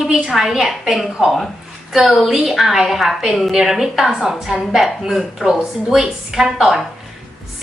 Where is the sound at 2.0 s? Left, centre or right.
Centre.